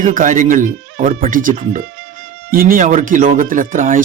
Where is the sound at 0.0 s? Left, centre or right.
Right.